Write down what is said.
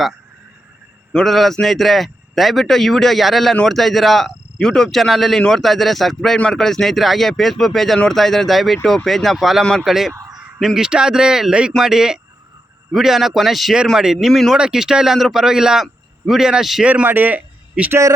ನೋಡಿದ್ರಲ್ಲ ಸ್ನೇಹಿತರೆ, ದಯವಿಟ್ಟು ಈ ವಿಡಿಯೋ ಯಾರೆಲ್ಲ ನೋಡ್ತಾ ಇದ್ದೀರಾ, ಯೂಟ್ಯೂಬ್ ಚಾನಲಲ್ಲಿ ನೋಡ್ತಾ ಇದ್ದರೆ ಸಬ್ಸ್ಕ್ರೈಬ್ ಮಾಡ್ಕೊಳ್ಳಿ ಸ್ನೇಹಿತರೆ. ಹಾಗೆ ಫೇಸ್ಬುಕ್ ಪೇಜಲ್ಲಿ ನೋಡ್ತಾ ಇದ್ದರೆ ದಯವಿಟ್ಟು ಪೇಜ್ನ ಫಾಲೋ ಮಾಡ್ಕೊಳ್ಳಿ. ನಿಮ್ಗೆ ಇಷ್ಟ ಆದರೆ ಲೈಕ್ ಮಾಡಿ, ವಿಡಿಯೋನ ಕೊನೆ ಶೇರ್ ಮಾಡಿ. ನಿಮಗೆ ನೋಡೋಕೆ ಇಷ್ಟ ಇಲ್ಲ ಅಂದರೂ ಪರವಾಗಿಲ್ಲ, ವಿಡಿಯೋನ ಶೇರ್ ಮಾಡಿ. ಇಷ್ಟ ಇರೋ.